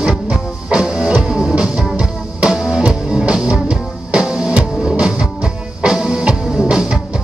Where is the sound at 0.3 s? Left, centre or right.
Centre.